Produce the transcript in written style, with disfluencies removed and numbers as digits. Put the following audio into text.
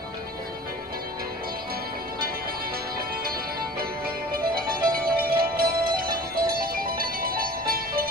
(no speech)